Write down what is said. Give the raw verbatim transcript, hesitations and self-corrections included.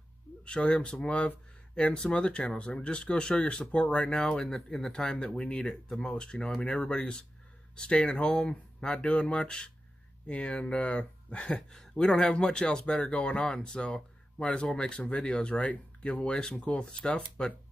Show him some love, and some other channels. I mean, just go show your support right now in the in the time that we need it the most. You know, I mean, everybody's staying at home, not doing much, and uh, we don't have much else better going on, so might as well make some videos, right? Give away some cool stuff, but